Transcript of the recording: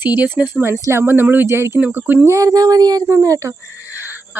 Seriousness മനസ്സിലാകുമ്പോൾ നമ്മൾ വിചാരിക്കും നമുക്ക് കുഞ്ഞായിരുന്നാൽ മതിയായിരുന്നു എന്ന് കേട്ടോ.